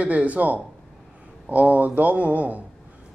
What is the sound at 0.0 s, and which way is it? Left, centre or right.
Speech, right.